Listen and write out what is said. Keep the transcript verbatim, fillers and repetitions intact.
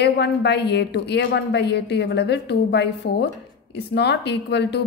A one by A two A one by A two எவ்வளவு? Two by four is not equal to.